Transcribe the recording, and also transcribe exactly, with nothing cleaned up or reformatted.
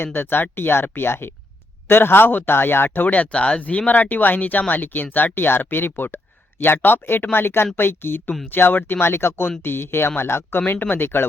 पर्यंतचा T R P आहे. तर हा होता या आठवड्याचा झी मराठी वाहिनीच्या मालिकेंचा T R P report. या टॉप एट मालिकांपैकी तुमची आवडती मालिका कोणती हे आम्हाला कमेंटमध्ये कळवा.